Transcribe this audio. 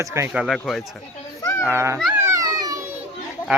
જ કંઈક અલગ હોય છે. આ.